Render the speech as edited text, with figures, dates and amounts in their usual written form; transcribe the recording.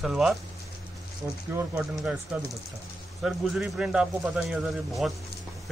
सलवार और pure cotton का इसका दुपट्टा। सर गुजरी प्रिंट आपको पता ही है सर, ये बहुत।